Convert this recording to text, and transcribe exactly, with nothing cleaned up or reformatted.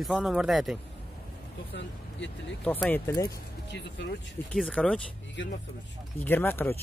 Telefon nomerini ayting. To'qson yettilik to'qson yettilik ikki yuz qirq uch ikki yuz qirq uch yigirma qirq uch. Yigirma qirq uch.